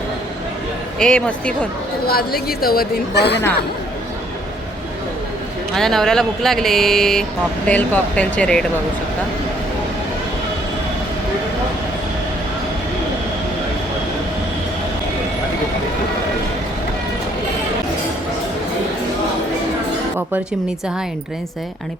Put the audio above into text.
ए मस्ती कोण. वाजले की 3:15. बघ ना, माझ्या नवऱ्याला भूक लागले. कॉकटेलचे रेट बघू शकता. कॉपर चिमणीचा हा एंट्रन्स आहे आणि.